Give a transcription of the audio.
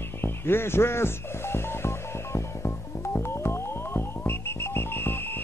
Yes, yes.